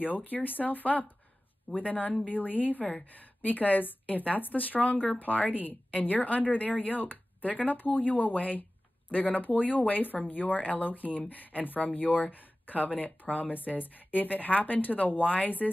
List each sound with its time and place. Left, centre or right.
0.0 s a woman's voice: left